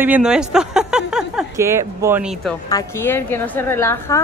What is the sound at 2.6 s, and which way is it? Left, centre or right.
A woman's voice, centre.